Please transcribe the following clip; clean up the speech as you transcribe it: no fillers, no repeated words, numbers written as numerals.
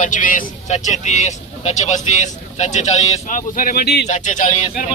25, 730, 735, 740, 740.